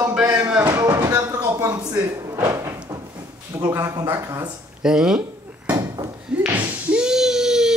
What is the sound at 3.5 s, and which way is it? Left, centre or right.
Speech, right.